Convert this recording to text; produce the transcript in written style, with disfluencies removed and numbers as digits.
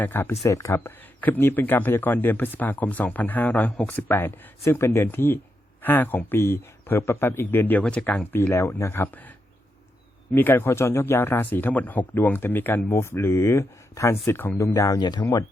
ราคาพิเศษครับ คลิปนี้เป็นการพยากรณ์เดือนพฤษภาคม 2568 ซึ่งเป็นเดือนที่ 5 ของปี เผลอแป๊บๆอีกเดือนเดียวก็จะกลางปีแล้วนะครับ มีการโคจรยกย้ายราศีทั้งหมด 6 ดวง แต่มีการ move หรือ transit ของดวงดาวเนี่ยทั้งหมด